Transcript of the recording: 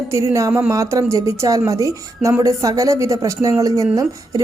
തിരുനാമം മാത്രം ജപിച്ചാൽ മതി, നമ്മുടെ സകലവിധ പ്രശ്നങ്ങളിൽ നിന്നും.